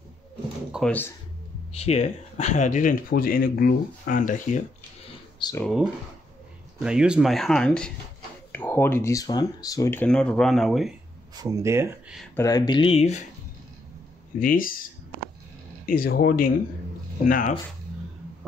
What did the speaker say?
because here I didn't put any glue under here. So I use my hand to hold this one so it cannot run away from there. But I believe this is holding enough.